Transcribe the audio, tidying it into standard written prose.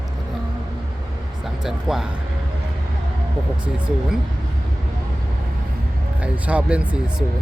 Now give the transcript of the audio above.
300,000 กว่า 6640 ใครชอบเล่น 40